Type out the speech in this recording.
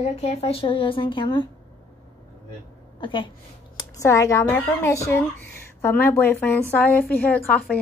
Is it okay if I show yours on camera? Okay. Okay. So I got my permission from my boyfriend. Sorry if you hear a coughing.